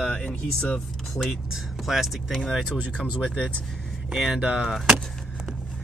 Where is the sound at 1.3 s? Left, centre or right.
Centre.